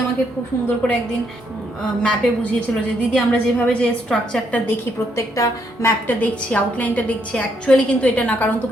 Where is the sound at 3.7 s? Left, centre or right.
Centre.